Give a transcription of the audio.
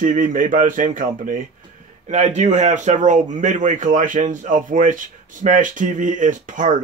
TV made by the same company. And I do have several Midway collections, of which Smash TV is part